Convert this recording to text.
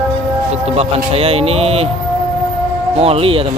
Untuk tebakan saya ini molly ya teman.